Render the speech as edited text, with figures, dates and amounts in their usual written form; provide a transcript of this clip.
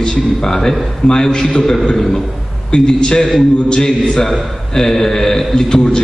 Mi pare, ma è uscito per primo. Quindi c'è un'urgenza liturgica.